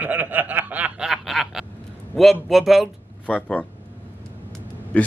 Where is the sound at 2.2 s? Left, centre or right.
Centre.